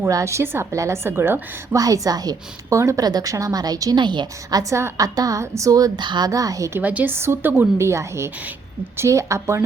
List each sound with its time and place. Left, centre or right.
0.0 s a woman's voice: right
1.7 s a woman's voice: right
2.7 s a woman's voice: right
3.0 s a woman's voice: right
3.9 s a woman's voice: right
4.9 s a woman's voice: right
6.0 s a woman's voice: right
6.7 s a woman's voice: right